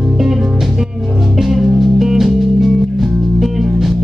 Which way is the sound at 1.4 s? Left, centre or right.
Centre.